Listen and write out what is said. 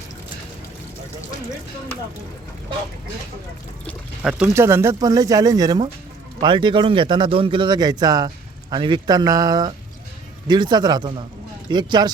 तुमच्या धंद्यात पण लय चॅलेंज आहे रे मग. पार्टीकडून घेताना 2 किलोचा घ्यायचा आणि विकताना दीडचाच राहतो ना. एक चार.